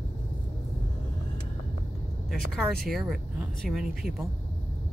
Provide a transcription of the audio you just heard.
There's cars here, but I don't see many people.